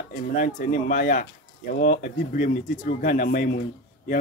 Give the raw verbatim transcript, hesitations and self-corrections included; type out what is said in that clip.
Mmeranteɛ ne mmaayɛ a yɛwɔ Abibirem ne titiriw Ghana man mu yi.